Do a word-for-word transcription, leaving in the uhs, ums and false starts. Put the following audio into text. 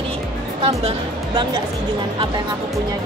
Tambah bangga sih dengan apa yang aku punya.